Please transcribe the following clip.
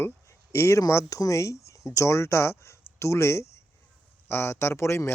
এর মাধ্যমেই জলটা তুলে তারপরে।